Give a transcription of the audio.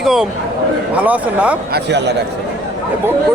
ভালো আছেন না? আছি, আল্লাহ রাখছে।